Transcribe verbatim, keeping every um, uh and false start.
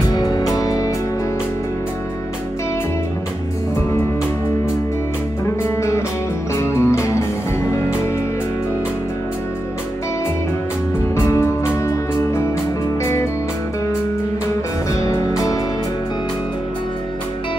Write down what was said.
(no speech)